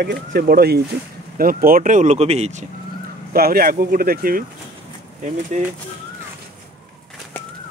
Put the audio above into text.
ସେ ବଡ଼ ହେଇଯାଇଛି, ତେଣୁ ପଟ୍ରେ ଓଲକୋବି ହେଇଛି। ତ ଆହୁରି ଆଗକୁ ଗୋଟେ ଦେଖିବି ଏମିତି।